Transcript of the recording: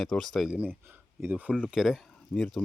ತೋರಿಸ್ತಾ ಇದ್ದೀನಿ. ಇದು ಫುಲ್ ಕೆರೆ ನೀರು ತುಂಬ.